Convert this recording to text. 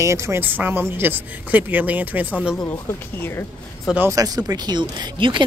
Lanterns from them. You just clip your lanterns on the little hook here. So those are super cute. You can